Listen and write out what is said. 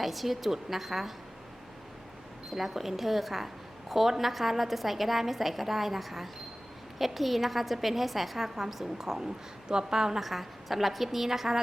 ส่ชื่อจุดนะคะ เสร็จแล้วกด enter ค่ะ โค้ดนะคะ เราจะใส่ก็ได้ไม่ใส่ก็ได้นะคะ HT นะคะจะเป็นให้ใส่ค่าความสูงของตัวเป้านะคะสำหรับคลิปนี้นะคะเรา